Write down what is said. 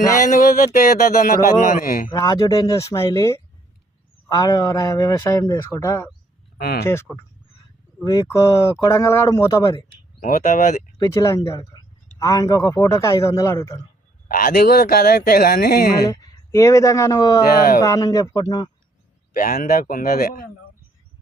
నేను కూడా తిరుగుతుందన్న కర్మని. రాజు డేంజర్ స్మైలీ వాడు వ్యవసాయం చేసుకుంటా చేసుకుంటాడు. కొడంగల్ గాడు మూతబది. మోతాబాది. పిచ్చిలంజాడు. ఆయనకి ఒక ఫోటోకి 500 అడుగుతాడు. అది కూడా కరెక్టే కానీ. మళ్ళీ ఏ విధంగా నువ్వు ఫ్యాన్ అని చెప్పుకుంటున్నావు? ప్యాన్ దాకా ఉన్నదే.